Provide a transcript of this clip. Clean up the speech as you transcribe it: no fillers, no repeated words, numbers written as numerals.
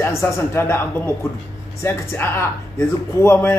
An sasanta da an bama kudu, sai aka ce a'a, yanzu kowa ma.